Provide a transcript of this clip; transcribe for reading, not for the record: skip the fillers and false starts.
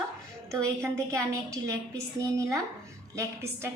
তো এখান থেকে আমি একটি লেগ পিস নিয়ে নিলাম। লেগ পিসটা।